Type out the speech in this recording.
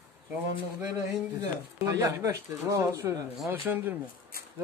Cavanlıqda elə indi də. Yaş başda. Qulaq as, söndürmə. Ha, söndürmə.